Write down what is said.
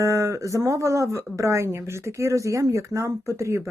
Замовила в Брайні вже такий роз'єм, як нам потрібен.